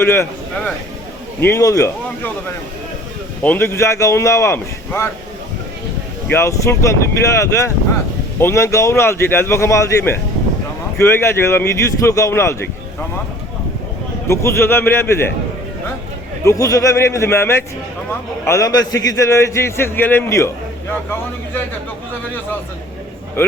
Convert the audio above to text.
Öyle. Evet. Neyin oluyor? O amcaoğlu benim. Onda güzel kavunlar varmış. Var. Ya Sultan dün bir aradı. Ha. Ondan kavun alacak. Hadi bakalım alacak mı? Tamam. Köye gelecek adam 700 kilo kavun alacak. Tamam. 9 liradan vereyim dedi. Ha? 9 liradan vereyim dedi Mehmet. Tamam. Adam da 8'den verecekse gelelim diyor. Ya kavunu güzel de 9'a veriyorsa alsın.